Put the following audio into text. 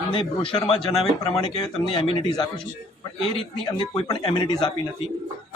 અમને બ્રોશરમાં જણાવેલ પ્રમાણે કે તમને એમ્યુનિટીઝ આપીશું, પણ એ રીતની અમને કોઈ પણ એમ્યુનિટીઝ આપી નથી.